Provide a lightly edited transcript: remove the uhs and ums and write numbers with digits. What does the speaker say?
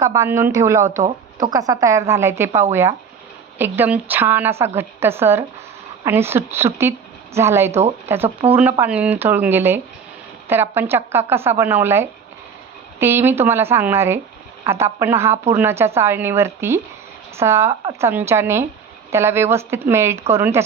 बांधून ठेवला होतो तो कसा तयार झाला आहे ते पाहूया. एकदम छान असा घट्टसर आणि सुटसुटीत झाला आहे तो, त्याचं पूर्ण पाणी निथळून गेलं आहे. तर आपण चक्का कसा बनवला आहे तेही मी तुम्हाला सांगणार आहे. आता आपण हा पुरणाच्या चाळणीवरती असा चमच्याने त्याला व्यवस्थित मेल्ट करून.